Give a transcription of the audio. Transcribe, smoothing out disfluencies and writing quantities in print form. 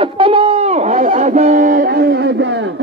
Ai, aja, ai, aja.